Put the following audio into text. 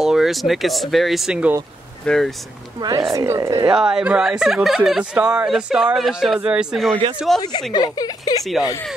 Followers. Nick is very single. Very single. Mariah's single too. Yeah, Mariah's single too. The star of the show is very single. And guess who else is single? Sea Dog.